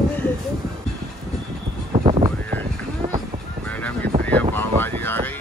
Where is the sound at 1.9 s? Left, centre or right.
Centre.